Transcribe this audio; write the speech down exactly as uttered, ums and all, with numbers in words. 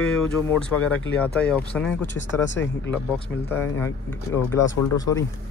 जो मोड्स वगैरह के लिए आता है ये ऑप्शन है कुछ इस तरह से, ग्लव बॉक्स मिलता है यहाँ, glass holder sorry.